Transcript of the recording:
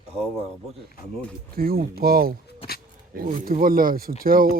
Голова работает, а ноги. Ты упал, ой, ты валяешься, у тебя.